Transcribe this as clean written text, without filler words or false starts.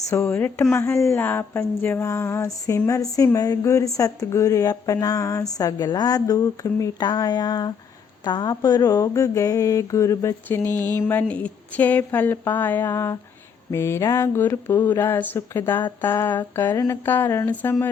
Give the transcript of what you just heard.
सोरठ महला पंजवां। सिमर सिमर गुर सतगुर अपना, सगला दुख मिटाया। ताप रोग गए गुर बचनी, मन इच्छे फल पाया। मेरा गुर पूरा सुखदाता, करन कारण।